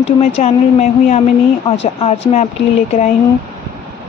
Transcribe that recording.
To my channel. मैं हूं यामिनी और आज मैं आपके लिए लेकर आई हूं।